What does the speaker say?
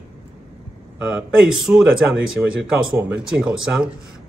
背书的这样的一个行为，就告诉我们进口商。